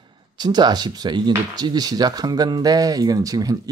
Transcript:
진짜 아쉽어요. 이게 이제 찌기 시작한 건데 이거는 지금 현